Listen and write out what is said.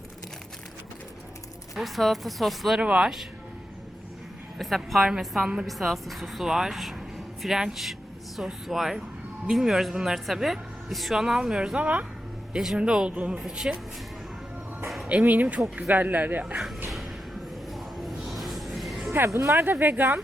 Bu salata sosları var. Mesela parmesanlı bir salata sosu var. French sos var. Bilmiyoruz bunları tabi. Biz şu an almıyoruz ama rejimde olduğumuz için eminim çok güzeller ya. Ha, bunlar da vegan.